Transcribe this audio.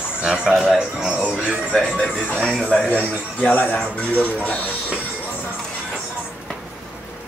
I probably like from over this, like this angle, like Yeah, I like that. When you over there, I like that shit.